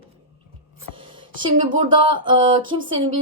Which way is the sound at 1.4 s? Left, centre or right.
Centre.